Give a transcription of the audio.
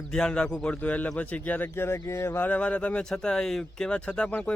ધ્યાન રાખવું પડતું હોય. એટલે પછી ક્યારેક ક્યારેક એ વારે વારે તમે છતાં એ કહેવા છતાં પણ કોઈ.